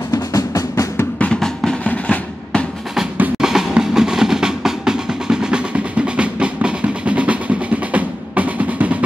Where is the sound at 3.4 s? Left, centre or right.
Centre.